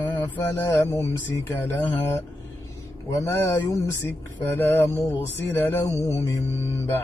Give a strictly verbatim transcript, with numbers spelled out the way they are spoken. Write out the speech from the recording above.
فلا ممسك لها وما يمسك فلا مرسل له من بعد.